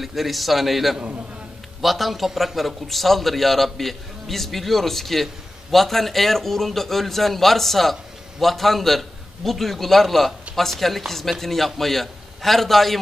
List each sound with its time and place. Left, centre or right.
0.0 s a man's voice: centre